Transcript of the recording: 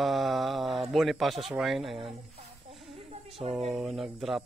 Bonifacio Shrine, ayan. So nag-drop.